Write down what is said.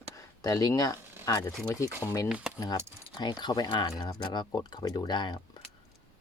แต่ลิงก์อ่ะอาจจะทิ้งไว้ที่คอมเมนต์นะครับ ให้เข้าไปอ่านนะครับ แล้วก็กดเข้าไปดูได้ครับ